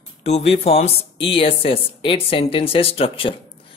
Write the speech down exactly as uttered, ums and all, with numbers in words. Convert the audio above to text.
To be forms E S S eight sentences structure.